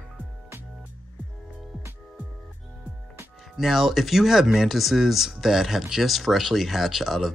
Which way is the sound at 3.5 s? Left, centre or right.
Centre.